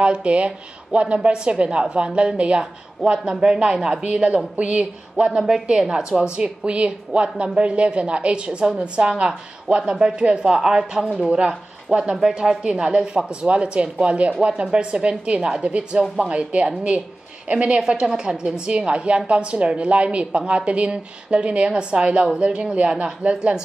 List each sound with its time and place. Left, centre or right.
0.0 s a woman's voice: right
18.7 s a woman's voice: right